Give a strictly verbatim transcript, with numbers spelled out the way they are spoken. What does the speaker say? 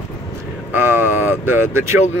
Uh, the, the children.